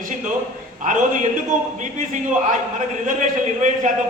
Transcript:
తెలిసిందో ఆ రోజు ఎందుకు బీపీ సింగ్ మనకి రిజర్వేషన్ 27%